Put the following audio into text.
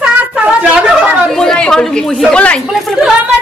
बोलाई बोलाई।